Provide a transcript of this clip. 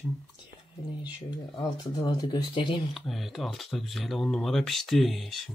Yani şöyle altı da göstereyim. Evet, altı da güzel. 10 numara pişti.